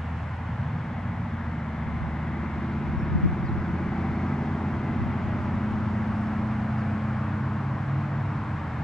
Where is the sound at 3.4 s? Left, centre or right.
Centre.